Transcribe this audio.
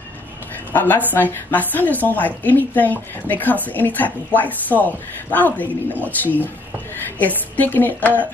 My son just don't like anything when it comes to any type of white sauce. But I don't think you need no more cheese. It's thickening it up.